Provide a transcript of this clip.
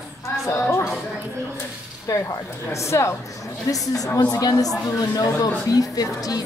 So, very hard. So, this is, once again, this is the Lenovo B50.